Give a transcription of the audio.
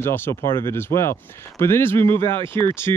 Is also part of it as well. But then as we move out here to